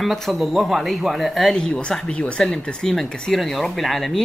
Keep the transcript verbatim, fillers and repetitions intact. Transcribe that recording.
محمد صلى الله عليه وعلى آله وصحبه وسلم تسليما كثيرا يا رب العالمين.